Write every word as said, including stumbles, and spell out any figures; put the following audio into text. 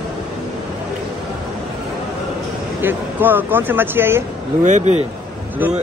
ये कौ, कौन सी मच्छी है ये? लुएबी।